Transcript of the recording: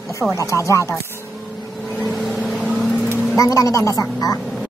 The food that try dry it out. Done, we done with them, so. Oh.